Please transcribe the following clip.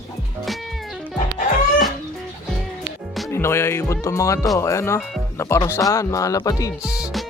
Kanino kaya ibon tong mga to? Ayan o, naparusahan mga kalapatids.